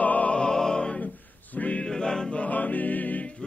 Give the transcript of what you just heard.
Sweeter than the honey.